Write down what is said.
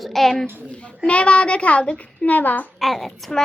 Meva'da kaldık. Meva. Evet.